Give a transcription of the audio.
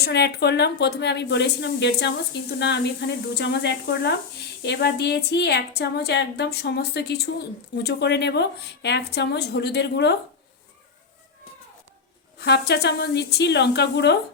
রসুন অ্যাড করলাম। প্রথমে আমি বলেছিলাম 1.5 চামচ, কিন্তু না, আমি এখানে 2 চামচ অ্যাড করলাম। এবার দিয়েছি 1 চামচ, একদম সমস্ত কিছু উঁচু করে নেব, 1 চামচ হলুদের গুঁড়ো, হাফ চা চামচ নিচ্ছি লঙ্কা গুঁড়ো।